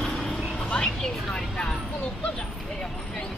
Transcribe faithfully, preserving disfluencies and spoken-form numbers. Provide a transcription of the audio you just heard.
バイキング乗りたい。もう乗ったじゃん。いや、もう一回。